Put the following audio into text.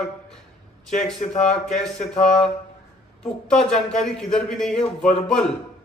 Check से था, cash से था, पुख्ता जानकारी किधर भी नहीं है। वर्बल।